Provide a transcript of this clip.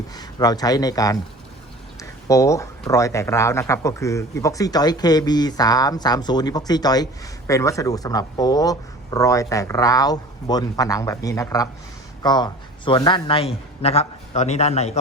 เราใช้ในการ โป๊รอยแตกร้าวนะครับ ก็คือ Epoxy Joint KB 330 Epoxy Joint เป็นวัสดุสำหรับโป๊รอยแตกร้าวบนผนังแบบนี้นะครับ ก็ส่วนด้านในนะครับ ตอนนี้ด้านในก็